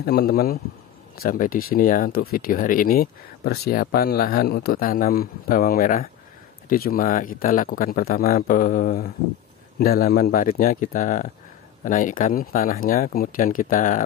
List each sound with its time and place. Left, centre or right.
0.0 s speech: left